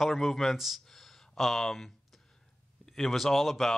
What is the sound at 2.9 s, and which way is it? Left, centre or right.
Speech, centre.